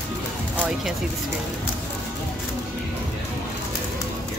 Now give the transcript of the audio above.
Oh, you can't see the screen.